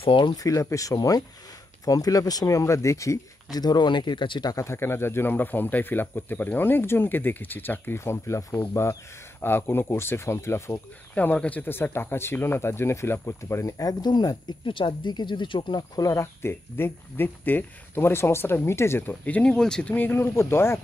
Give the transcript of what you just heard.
Form fill আপের সময় আমরা দেখি যে ধরো অনেকের কাছে টাকা থাকে না, যার জন্য আমরা ফর্মটাই ফিল আপ করতে পারি না। অনেকজনকে দেখেছি চাকরির form fill up হোক বা কোনো কোর্সের form fill up হোক, যে আমার কাছে তো স্যার টাকা ছিল না, তার জন্য ফিল আপ করতে পারিনি। একদম না, একটু চারদিকে যদি চোখ নাক খোলা রাখতে, দেখতে তোমার এই সমস্যাটা মিটে যেত। এই জন্যই বলছি তুমি এগুলোর উপর দয়া।